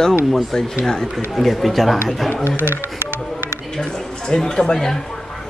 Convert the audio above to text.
Montage nga ito. Sige, picture na ito. Edit ka ba niyan?